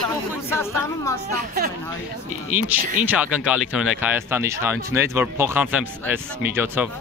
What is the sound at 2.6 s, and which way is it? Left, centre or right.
Speech, centre.